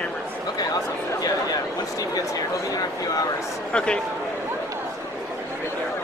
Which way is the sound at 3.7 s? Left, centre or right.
Centre.